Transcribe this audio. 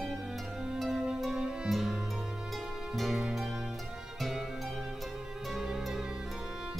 (no speech)